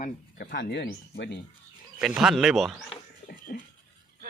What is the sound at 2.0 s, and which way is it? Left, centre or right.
Speech, centre.